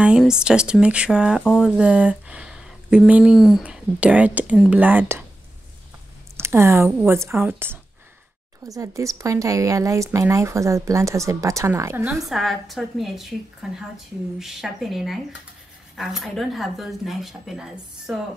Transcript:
Times just to make sure all the remaining dirt and blood was out. It was at this point I realized my knife was as blunt as a butter knife. So Nomsa taught me a trick on how to sharpen a knife. I don't have those knife sharpeners, so